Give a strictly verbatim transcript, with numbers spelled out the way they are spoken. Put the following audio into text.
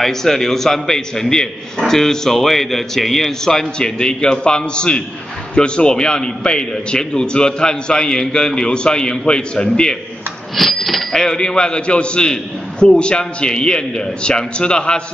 白色硫酸钡沉淀，这是所谓的检验酸碱的一个方式，就是我们要你背的碱土族的碳酸盐跟硫酸盐会沉淀。还有另外一个就是互相检验的，想知道它是。